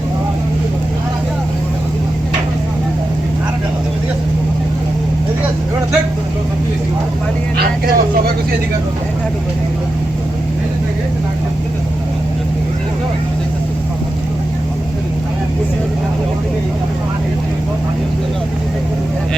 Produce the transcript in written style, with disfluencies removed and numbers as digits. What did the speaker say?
সবাই।